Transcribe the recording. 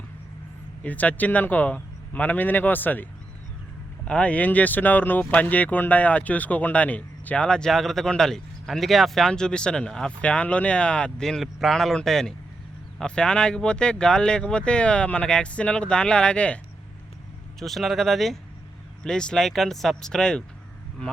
ఇది చచ్చిందనుకో మన మీదనే వస్తుంది. ఏం చేస్తున్నావు నువ్వు పని చేయకుండా చూసుకోకుండా అని. చాలా జాగ్రత్తగా ఉండాలి. అందుకే ఆ ఫ్యాన్ చూపిస్తాను నేను. ఆ ఫ్యాన్లోనే దీని ప్రాణాలు ఉంటాయని. ఆ ఫ్యాన్ ఆగిపోతే, గాలి లేకపోతే మనకు ఆక్సిజన్ దానిలో అలాగే చూస్తున్నారు కదా అది. Please like and subscribe.